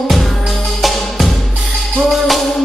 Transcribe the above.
Mine.